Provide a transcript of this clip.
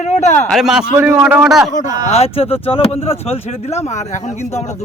আরে মাছ পড়বি মোটা মোটা। আচ্ছা তো চলো বন্ধুরা, ছোল ছেড়ে দিলাম। আর এখন কিন্তু আমরা।